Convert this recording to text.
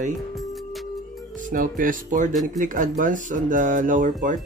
It's now PS4. Then click advanced on the lower part.